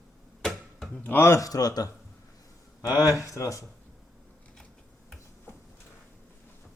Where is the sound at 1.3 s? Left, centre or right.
Left.